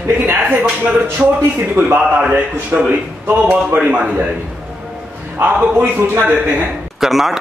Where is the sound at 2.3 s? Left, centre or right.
Right.